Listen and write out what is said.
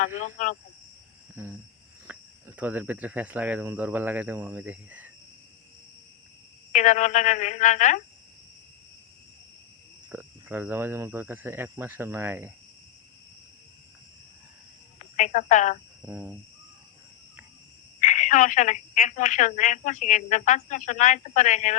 অন্যরকম। হুম। তোদের ভিতরে ফ্যাস লাগাই দেবো, দরবার লাগাই দেবো আমি, দেখিস। কি দরবার লাগাবি? লাগা। তোর জামাই যেমন তোর কাছে এক মাসও নাই। এই কথা। হুম। সমস্যা নাই, এক মাসে গেছে, 5 মাসও না যেতে পারে।